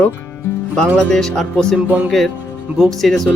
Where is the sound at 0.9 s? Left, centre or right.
Centre.